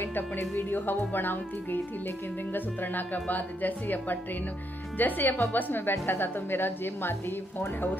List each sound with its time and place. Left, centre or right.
0.0 s a woman's voice: left